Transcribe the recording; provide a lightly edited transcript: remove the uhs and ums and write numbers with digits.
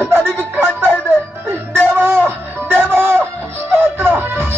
ನನಗೆ ಕಾಣ್ತಾ ಇದೆ. ದೇವಾ, ದೇವಾ, ಸ್ತೋತ್ರ.